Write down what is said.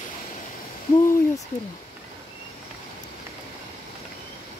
Muy oscuro.